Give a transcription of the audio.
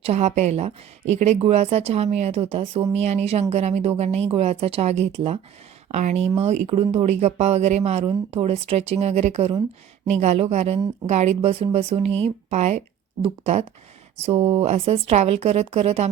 चहा प्यायला. इकडे गुळाचा चहा मिळत होता, सो मी आणि शंकर आम्ही दोघांनाही गुळाचा चहा घेतला आणि मग इकडून थोडी गप्पा वगैरे मारून, थोडं स्ट्रेचिंग वगैरे करून निघालो, कारण गाडीत बसून बसूनही पाय दुखतात. सो असंच ट्रॅव्हल करत करत आम्ही.